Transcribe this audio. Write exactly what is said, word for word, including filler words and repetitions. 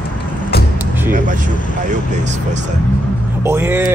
Shit. But you, at your place first time. Oh yeah.